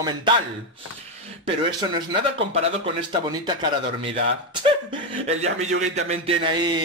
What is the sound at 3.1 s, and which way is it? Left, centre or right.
A man's voice, centre.